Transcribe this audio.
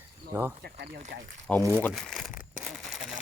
เดี๋ยว จักกะเดียวใจ เอาหมูก่อน